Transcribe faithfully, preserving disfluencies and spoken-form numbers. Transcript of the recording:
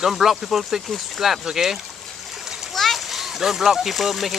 Don't block people taking snaps, okay? What? Don't block people making.